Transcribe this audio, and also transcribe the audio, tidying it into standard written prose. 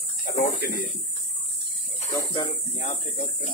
Road के लिए। Doctor यहाँ पे डॉक्टर।